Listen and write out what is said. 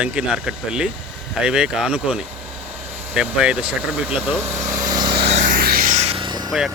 అద్దంకి నార్కట్పల్లి హైవేకి ఆనుకొని 75 షటర్ బిట్లతో 30.